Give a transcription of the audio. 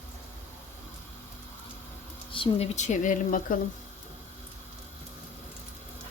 Şimdi bir çevirelim bakalım.